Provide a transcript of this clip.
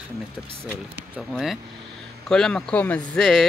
את הפסולת, אתה רואה? כל המקום הזה.